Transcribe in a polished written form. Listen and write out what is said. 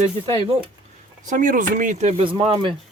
Для дітей, ну, самі розумієте, без мами.